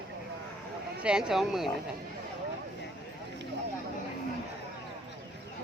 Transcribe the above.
120,000 ว่าซั่น